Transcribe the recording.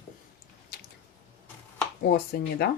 Осені, да?